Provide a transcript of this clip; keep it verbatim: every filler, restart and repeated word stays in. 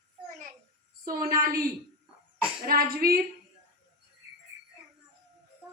Sonali. Rajveer.